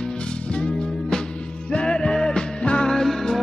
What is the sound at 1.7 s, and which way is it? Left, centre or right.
Music, left.